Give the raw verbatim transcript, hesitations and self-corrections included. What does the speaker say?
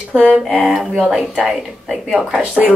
Club and we all like died. Like we all crashed We out.